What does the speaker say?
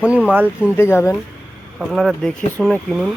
যখনই মাল কিনতে যাবেন আপনারা দেখে শুনে কিনুন।